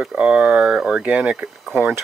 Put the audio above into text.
Took our organic corn.